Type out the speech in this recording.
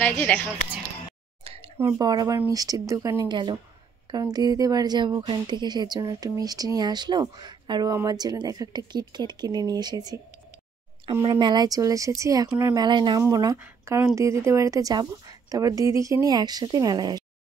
যে দেখা হচ্ছে। আমার বর আবার মিষ্টির দোকানে গেল, কারণ দিদিদের বাড়ি যাবো ওখান থেকে, সেজন্য একটু মিষ্টি নিয়ে আসলো। আর ও আমার জন্য দেখো একটা কিটক্যাট কিনে নিয়ে এসেছি। আমরা মেলায় চলে এসেছি, এখন আর মেলায় নামবো না, কারণ দিদিদের বাড়িতে যাব, তারপর দিদিকে নিয়ে একসাথে মেলায় আসবো।